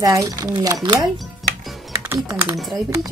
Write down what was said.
Trae un labial y también trae brillo.